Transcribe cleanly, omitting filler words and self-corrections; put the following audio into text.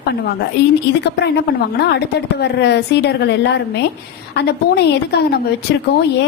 பண்ணுவாங்க. இதுக்கப்புறம் என்ன பண்ணுவாங்கன்னா, அடுத்தடுத்து வர்ற சீடர்கள் எல்லாருமே அந்த பூனை எதுக்காக நம்ம வச்சிருக்கோம், ஏன்